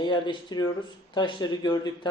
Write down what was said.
Yerleştiriyoruz. Taşları gördükten